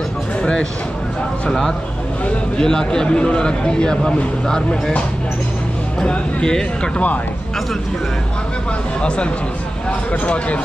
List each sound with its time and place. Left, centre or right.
0.4 s a sound: centre
2.2 s speech: centre
6.0 s speech: centre
9.0 s speech: left